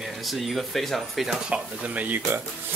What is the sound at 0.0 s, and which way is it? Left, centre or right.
Speech, centre.